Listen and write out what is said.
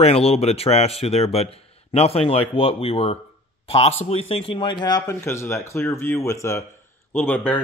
Ran a little bit of trash through there, but nothing like what we were possibly thinking might happen because of that clear view with a little bit of bearing.